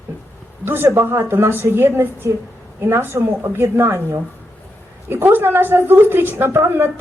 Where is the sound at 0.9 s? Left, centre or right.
Right.